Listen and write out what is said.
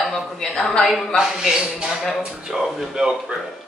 Milk again. I'm not even about to get any more milk. Show them your milk, bro.